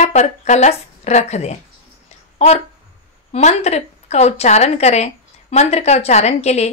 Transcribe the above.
पर कलश रख दें और मंत्र का उच्चारण करें। मंत्र का उच्चारण के लिए।